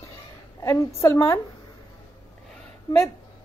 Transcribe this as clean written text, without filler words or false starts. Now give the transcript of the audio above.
and Salman, मैं